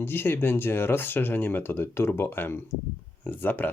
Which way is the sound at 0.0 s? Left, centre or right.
Left.